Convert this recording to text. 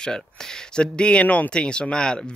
Så det är någonting som är